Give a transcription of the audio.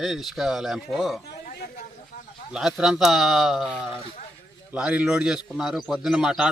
ఇసుక ల్యాంపు రాత్రంతా lorry load చేసుకున్నారు. పొద్దున్న మా.